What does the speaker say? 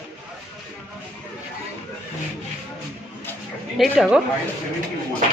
এইটা গো।